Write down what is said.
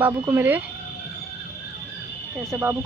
बाबू को मेरे कैसे बाबू।